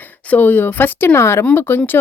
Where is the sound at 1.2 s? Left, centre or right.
Left.